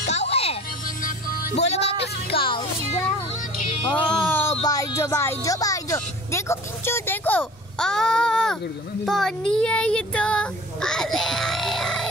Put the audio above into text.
काऊ है, बोलो वापस काऊ। ओ भाईजो भाईजो भाईजो, देखो किंचू देखो, आ पानी है ये तो। अरे।